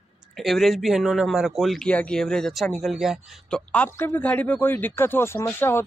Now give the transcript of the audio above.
Average भी इन्होंने हमारा कॉल किया कि एवरेज अच्छा निकल गया है। तो आपके भी गाड़ी पे कोई दिक्कत हो, समस्या हो।